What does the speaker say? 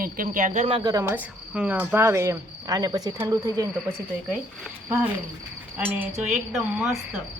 કેમ કે આ ગરમા ગરમ જ ભાવે એમ. આને પછી ઠંડુ થઈ જાય ને તો પછી તો એ કંઈ ભાવે નહીં. અને જો એકદમ મસ્ત.